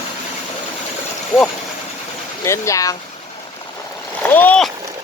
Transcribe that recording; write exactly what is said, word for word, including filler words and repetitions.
โอ้ เหม็นยาง โอ้